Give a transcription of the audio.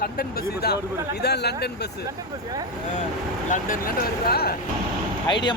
London bus இதான், இதான் London bus. லண்டன்ல இருந்து வருதா? ஐடியா.